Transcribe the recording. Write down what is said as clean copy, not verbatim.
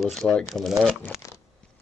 Looks like coming up.